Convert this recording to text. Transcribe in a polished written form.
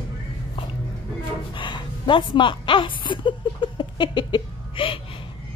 That's my ass.